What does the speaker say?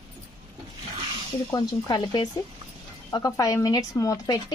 ఇది కొంచెం కలిపేసి ఒక 5 మినిట్స్ మూత పెట్టి.